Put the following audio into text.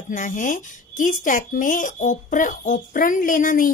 रखना है कि स्टैक में ऑपरेंड लेना नहीं।